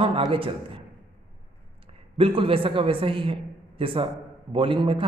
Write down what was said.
हम आगे चलते हैं, बिल्कुल वैसा का वैसा ही है जैसा बॉलिंग में था।